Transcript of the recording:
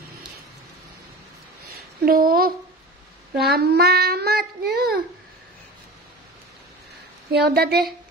Duh, lama amatnya. Ya udah deh.